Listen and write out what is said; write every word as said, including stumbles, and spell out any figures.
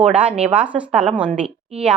కూడా నివాస స్థలం ఉంది. ఈ.